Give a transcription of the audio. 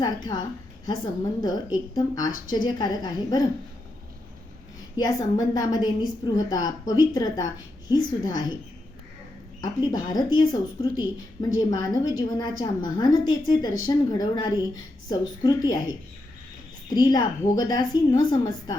सारखा हा संबंध एकदम आश्चर्यकारक आहे बरं. या संबंधामध्ये निस्पृहता, पवित्रता ही सुद्धा आहे. आपली भारतीय संस्कृती म्हणजे मानव जीवनाच्या महानतेचे दर्शन घडवणारी संस्कृती आहे. स्त्रीला भोगदासी न समजता.